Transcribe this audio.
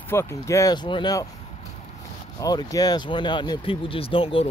Fucking gas run out. All the gas run out, and then people just don't go to